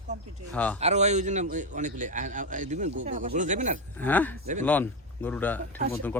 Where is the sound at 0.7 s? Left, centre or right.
Right.